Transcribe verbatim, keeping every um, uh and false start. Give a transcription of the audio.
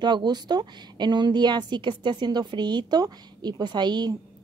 A gusto en un día así que esté haciendo frío y pues ahí.